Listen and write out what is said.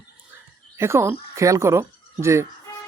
এখন খেয়াল করো যে